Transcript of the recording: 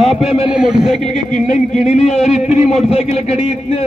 पे मैंने मोटरसाइकिल की गिनी नहीं है, इतनी मोटरसाइकिल खड़ी, इतने।